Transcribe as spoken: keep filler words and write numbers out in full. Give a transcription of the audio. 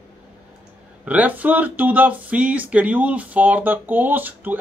Refer to the fee schedule for the cost to.